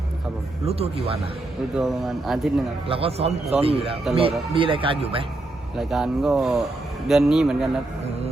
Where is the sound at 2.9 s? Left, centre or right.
Centre.